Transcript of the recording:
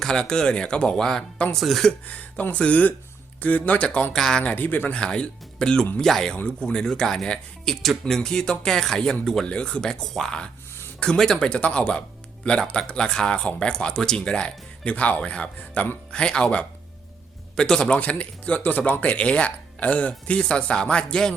คาราเกอร์เนี่ยก็บอกว่าต้องซื้อ คือนอกจากกองกลางอ่ะที่เป็นปัญหาเป็นหลุมใหญ่ของลิเวอร์พูลในฤดูกาลนี้อีกจุดหนึ่งที่ต้องแก้ไขอย่างด่วนเลยก็คือแบ็คขวา คือไม่จำเป็นจะต้องเอาแบบระดับราคาของแบ็คขวาตัวจริงก็ได้นึกภาพออกไหมครับ แต่ให้เอาแบบ เป็นตัวสำรองชั้นตัวสำรองเกรด A อ่ะ ที่สามารถแย่ง